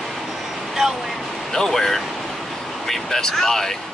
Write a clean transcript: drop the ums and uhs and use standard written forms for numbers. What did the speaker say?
Nowhere. Nowhere? I mean Best Buy.